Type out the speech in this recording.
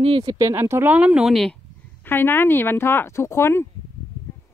นี่สิเป็นอันทดลองนำหนูนี่ ไฮ่นานี่วันเถาะทุกคน